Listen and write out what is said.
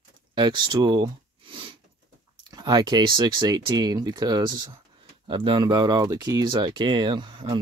Xtool IK618 because I've done about all the keys I can on